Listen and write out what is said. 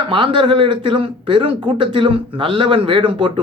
மாந்தர்களிடத்திலும் பெரும் கூட்டத்திலும் நல்லவன் வேடம் போட்டு